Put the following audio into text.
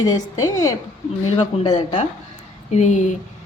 వేస్తే నిల్వకుండదట ఇది.